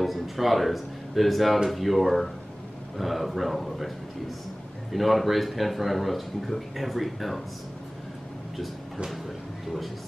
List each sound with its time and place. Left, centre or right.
0.0 s speech: centre
4.9 s speech: centre